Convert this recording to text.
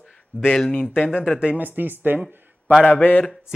del Nintendo Entertainment System para ver si